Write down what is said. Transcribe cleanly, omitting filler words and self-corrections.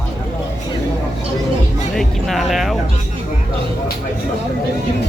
ไม่ได้กินนานแล้ว